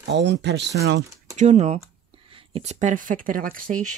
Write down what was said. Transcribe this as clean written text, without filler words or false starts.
Own personal journal. It's perfect relaxation.